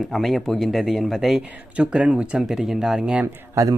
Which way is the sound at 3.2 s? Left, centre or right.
Right.